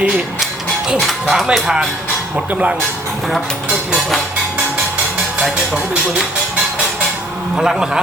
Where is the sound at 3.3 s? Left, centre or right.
Centre.